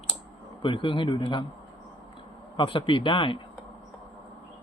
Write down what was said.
เปิดเครื่องให้ดูนะครับ ปรับ speed ได้